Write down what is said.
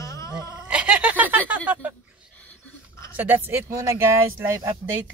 So that's it muna, guys. Live update.